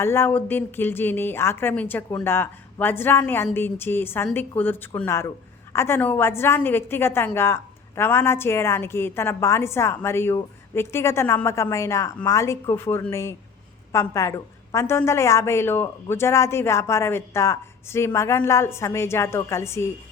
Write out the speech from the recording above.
అల్లావుద్దీన్ ఖిల్జీని ఆక్రమించకుండా వజ్రాన్ని అందించి సంధి కుదుర్చుకున్నారు. అతను వజ్రాన్ని వ్యక్తిగతంగా రవాణా చేయడానికి తన బానిస మరియు వ్యక్తిగత నమ్మకమైన మాలిక్ కఫూర్ని పంపాడు. 1950లో గుజరాతీ వ్యాపారవేత్త శ్రీ మగన్లాల్ సమేజాతో కలిసి.